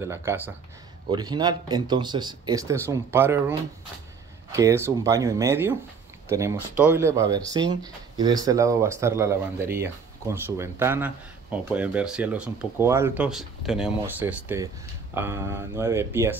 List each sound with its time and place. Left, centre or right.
0.0 s speech: centre